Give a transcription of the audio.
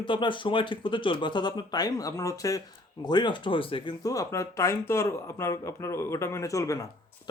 কিন্তু আপনার সময় ঠিক মতো চলবে, অর্থাৎ আপনার টাইম, আপনার হচ্ছে ঘড়ি নষ্ট হয়েছে, কিন্তু আপনার টাইম তো আর আপনার আপনার ওটা মেনে চলবে না।